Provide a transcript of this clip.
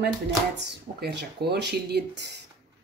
البنات وكيرجع كلشي اليد.